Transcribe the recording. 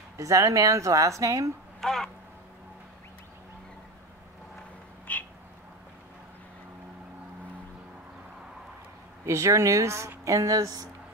Is that a man's last name? Is your news in this?